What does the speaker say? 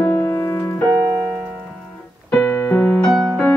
(no speech)